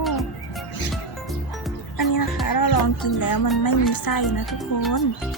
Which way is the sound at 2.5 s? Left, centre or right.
Left.